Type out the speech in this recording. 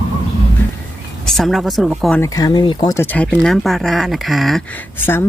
สำหรับวัสดุอุปกรณ์นะคะแม่วีก็จะใช้เป็นน้ำปลาร้านะคะสำ